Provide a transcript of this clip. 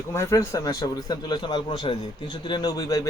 Hi friends, আমি আশরাফুল ইসলাম চলে আসলাম আলপনা sari 393 by.